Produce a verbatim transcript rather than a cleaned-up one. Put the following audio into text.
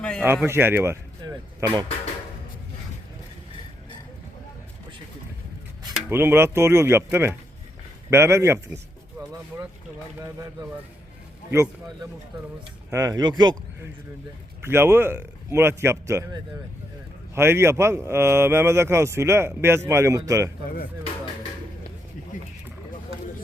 Arpa şehriye var. Evet. Tamam. O şekilde. Bunu Murat Doğru Yol yaptı değil mi? Beraber mi yaptınız? Vallahi Murat da var, Berber de var. Yok. Mahalle muhtarımız Ha, yok yok. öncülüğünde. Pilavı Murat yaptı. Evet, evet, evet. Hayırlı yapan e, Mehmet Akarsu'yla Beyaz Mahalle Muhtarı. Evet, evet abi. İki kişi.